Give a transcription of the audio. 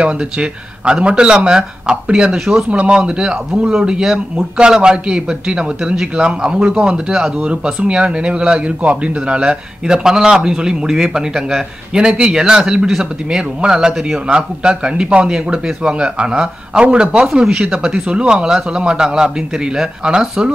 வந்துச்சு. அது மட்டும் இல்லாமல் அப்படி அந்த ஷோஸ் மூலமாக வந்துட்டு அவங்களுடைய முற்கால வாழ்க்கையை பற்றி நம்ம தெரிஞ்சுக்கலாம், அவங்களுக்கும் வந்துட்டு அது ஒரு பசுமையான நினைவுகளாக இருக்கும் அப்படின்றதுனால இதை பண்ணலாம் அப்படின்னு சொல்லி முடிவே பண்ணிட்டாங்க. எனக்கு எல்லா செலிபிரிட்டிஸை பற்றியுமே ரொம்ப நல்லா தெரியும். நான் கூப்பிட்டா கண்டிப்பாக வந்து என் கூட பேசுவாங்க. ஆனால் அவங்களோட பர்சனல் விஷயத்தை பற்றி சொல்லுவாங்களா சொல்ல மாட்டாங்களா அப்படின்னு தெரியல. ஆனால்